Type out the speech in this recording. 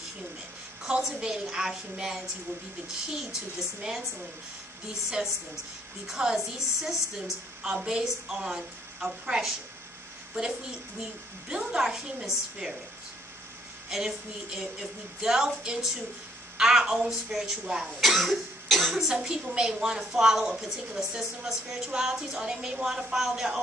Human. Cultivating our humanity will be the key to dismantling these systems, because these systems are based on oppression. But if we build our human spirit, and if we delve into our own spirituality, some people may want to follow a particular system of spiritualities, or they may want to follow their own.